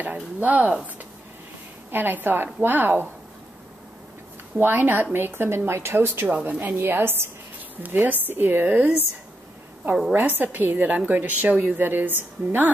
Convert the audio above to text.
I loved. And I thought, wow, why not make them in my toaster oven? And yes, this is a recipe that I'm going to show you that is not